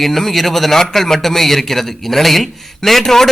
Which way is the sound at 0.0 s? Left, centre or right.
Centre.